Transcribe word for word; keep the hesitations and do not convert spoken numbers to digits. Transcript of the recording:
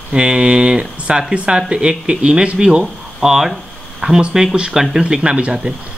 ए, साथ ही साथ एक इमेज भी हो और हम उसमें कुछ कंटेंट्स लिखना भी चाहते हैं।